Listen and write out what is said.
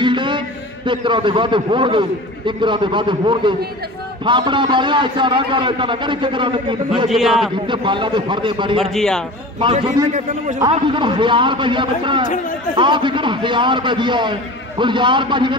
تے اک رن دے وادھے ہون گے، اک رن دے وادھے ہون گے۔ تھاپڑا والیا، ایداں نہ کر، ایداں نہ کر۔ اک اک رن قیمتی ہے، اک رن قیمتی ہے، بالاں تے پھڑنے پینے آ۔ مرضی آ۔ 500 دی آہ وکٹ 1000 روپیہ مترا، آہ وکٹ 1000 روپے دی ہے۔ گلزار بھاجی۔